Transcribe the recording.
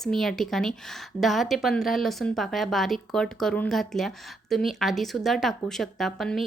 मी या ठिकाणी 10 ते 15 लसूण पाकळ्या बारीक कट करून घातल्या. तुम्ही आधीसुद्धा टाकू शकता, पण मी.